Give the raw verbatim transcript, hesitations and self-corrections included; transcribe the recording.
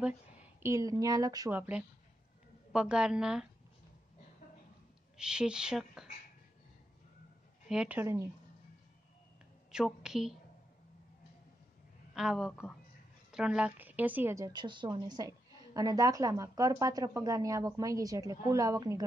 એ ત્યાં લખશું આપણે પગારના શીર્ષક હેઠળની ચોખ્ખી આવક ત્રણ લાખ એંસી હજાર છસો અને સાઠ. અને દાખલામાં કરપાત્ર પગારની આવક માંગી છે, એટલે કુલ આવકની.